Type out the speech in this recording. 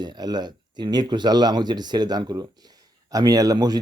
আল্লাহ তিনি নিয়ত করেছে, আল্লাহ আমাকে যেটা ছেলে দান করুন, আমি আল্লাহ মসজিদ।